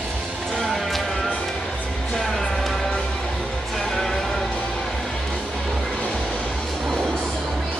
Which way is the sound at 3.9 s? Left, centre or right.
Centre.